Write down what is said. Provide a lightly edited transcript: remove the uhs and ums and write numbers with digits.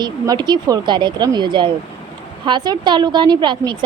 મટકી ફોડ કાર્યક્રમ યોજાયો. હાંસોટ તાલુકાની પ્રાથમિક.